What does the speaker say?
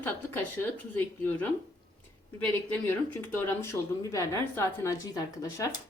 Tatlı kaşığı tuz ekliyorum. Biber eklemiyorum çünkü doğramış olduğum biberler zaten acıydı arkadaşlar.